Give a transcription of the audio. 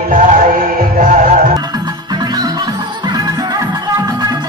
लाएगा।